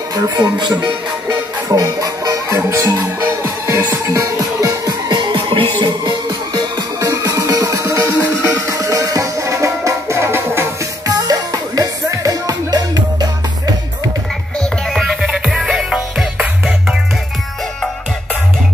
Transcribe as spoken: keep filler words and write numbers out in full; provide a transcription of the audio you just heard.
Revolution from M C S B. Present.